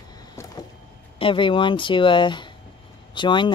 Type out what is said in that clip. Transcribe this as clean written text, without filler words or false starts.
Everyone to join.